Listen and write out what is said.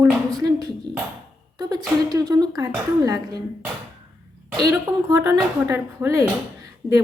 বুঝলেন ঠিকই, তবে ছেলেটির জন্য কাঁদতেও লাগলেন। এইরকম ঘটনা ঘটার ফলে।